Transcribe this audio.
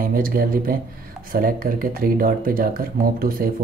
Image gallery पे select करके 3 dot पे जाकर move to save.